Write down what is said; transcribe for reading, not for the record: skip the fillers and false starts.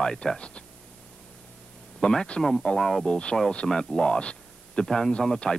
Tests. The maximum allowable soil cement loss depends on the type